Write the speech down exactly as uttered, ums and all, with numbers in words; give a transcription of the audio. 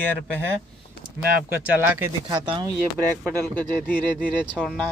Gear पे है। मैं आपको चला के दिखाता हूँ। ये ब्रेक पेडल को जो धीरे धीरे छोड़ना।